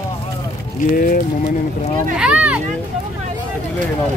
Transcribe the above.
ये मोमिन कराम के लिए।